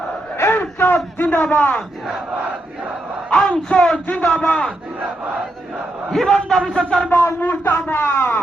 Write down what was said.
ইনকলাব জিন্দাবাদ, আনসার জিন্দাবাদ, হিমন্ত বিশ্ব শর্মা মুর্দাবাদ।